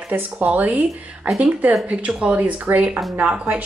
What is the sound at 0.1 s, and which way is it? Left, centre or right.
A woman's voice, centre.